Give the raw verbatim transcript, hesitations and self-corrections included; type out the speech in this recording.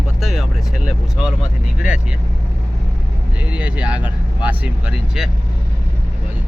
બતાવ્યું આપણે છેલ્લે ભૂસાવલમાંથી નીકળ્યા છીએ, જઈ રહ્યા છીએ આગળ, વાસીમ કરીને છે એ બાજુ.